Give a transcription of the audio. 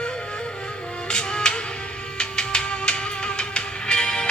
(no speech)